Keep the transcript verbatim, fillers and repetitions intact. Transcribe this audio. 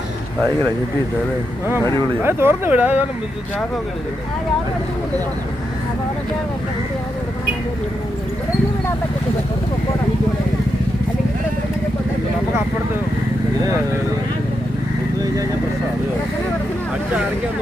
ഭയങ്കര കിട്ടിയിട്ടല്ലേ, അടിപൊളി. അത് തുറന്ന് വിടാ, ശ്വാസമൊക്കെ എടുക്കട്ടെ. ആ, യാതൊരു എടുക്കുന്നില്ല ഇപ്പം. ആ ഫോറസ്റ്റുകാർ വരട്ടെ, എന്നിട്ട് യാതൊരു എടുക്കണമെന്ന് തീരുമാനിക്കാം. ഇവിടെ ഇനി വിടാൻ പറ്റത്തില്ല, കൊണ്ട് പൊക്കോടാ. അല്ലെങ്കിൽ ഇവിടെ വിടുന്നെങ്കിൽ കൊണ്ടുപോയി. നമുക്ക് അപ്പുറത്ത്. നമുക്ക് അപ്പുറത്ത്.